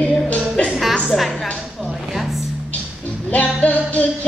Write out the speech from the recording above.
Pass, side grab and pull, yes. Left a good.